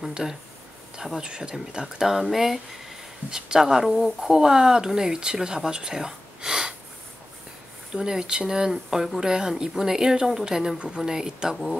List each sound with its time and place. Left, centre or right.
0.1 s speech: centre
7.9 s speech: centre